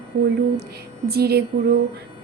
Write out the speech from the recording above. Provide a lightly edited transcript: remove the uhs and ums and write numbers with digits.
হলুদ, জিরে গুঁড়ো।